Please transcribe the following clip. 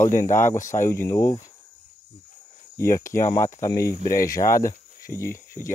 Dentro d'água, saiu de novo. E aqui a mata tá meio brejada, cheia de